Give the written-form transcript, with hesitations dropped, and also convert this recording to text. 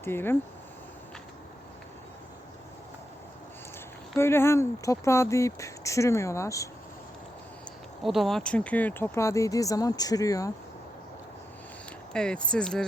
Diyelim. Böyle hem toprağa değip çürümüyorlar. O da var. Çünkü toprağa değdiği zaman çürüyor. Evet, sizlere.